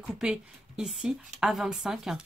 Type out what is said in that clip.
Coupé ici à 25.